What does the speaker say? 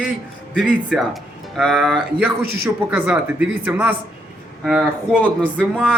Дивіться, я хочу що показати. Дивіться, в нас холодно, зима.